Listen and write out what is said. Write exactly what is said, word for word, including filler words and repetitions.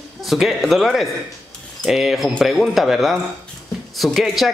Suke, Dolores, eh, jun pregunta, ¿verdad? Suke.